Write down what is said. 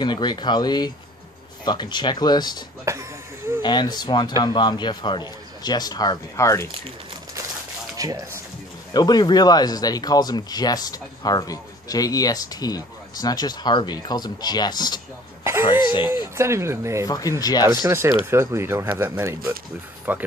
The Great Khali, fucking checklist, and Swanton Bomb Jeff Hardy. Jest Harvey. Hardy. Jest. Nobody realizes that he calls him Jest Harvey. Jest. It's not just Harvey. He calls him Jest. For Christ's sake. It's not even a name. Fucking Jest. I was gonna say, I feel like we don't have that many, but we fucking.